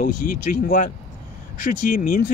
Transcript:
首席执行官，是继民粹。